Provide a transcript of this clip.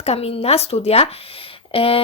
Na studia.